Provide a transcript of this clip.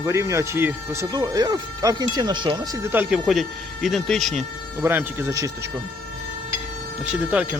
Вирівнювати її висоту. А в кінці на що? У нас всі детальки виходять ідентичні. Обираємо тільки зачисточку. Всі детальки.